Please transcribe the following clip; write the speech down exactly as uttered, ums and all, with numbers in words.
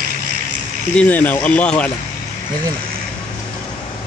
Hindi na now, Allahu a'lam. Hindi.